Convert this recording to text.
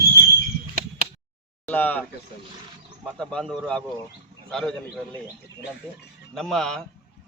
ಎಲ್ಲ ಮತ ಬಾಂಧವರು ಹಾಗೂ ಸಾರ್ವಜನಿಕರಲ್ಲಿ ವಿನಂತಿ, ನಮ್ಮ.